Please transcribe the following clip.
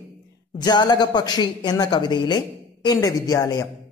ജാലകപക്ഷി എന്ന കവിതയിലെ എന്റെ വിദ്യാലയം.